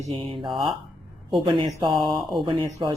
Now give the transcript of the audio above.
ရှိရင်ဒါ opening stock